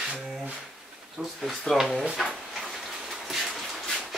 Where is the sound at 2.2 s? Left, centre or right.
Centre.